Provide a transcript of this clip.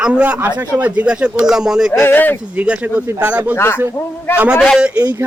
আমরা আসার সময় জিজ্ঞাসা করলাম, অনেকে জিজ্ঞাসা করছি, তারা বলতেছে আমাদের এইখানে।